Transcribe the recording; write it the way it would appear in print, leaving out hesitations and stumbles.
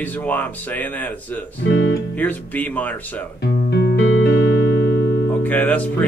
Reason why I'm saying that is this. Here's B minor 7. Okay, that's pretty